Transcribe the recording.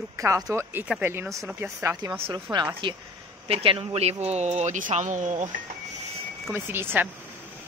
Truccato e i capelli non sono piastrati ma solo fonati, perché non volevo, diciamo, come si dice?